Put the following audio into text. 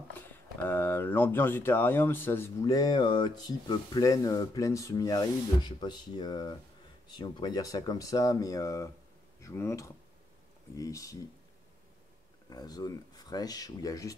L'ambiance du terrarium, ça se voulait type plaine semi-aride. Je sais pas si on pourrait dire ça comme ça, mais je vous montre. Il y a ici la zone fraîche où il y a juste